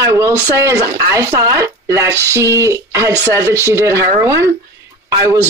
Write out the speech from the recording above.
I will say is I thought that she had said that she did heroin. I was